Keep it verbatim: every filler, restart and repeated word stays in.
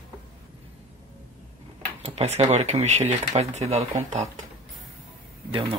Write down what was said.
Capaz que agora que eu mexi ali é capaz de ter dado contato. Deu não.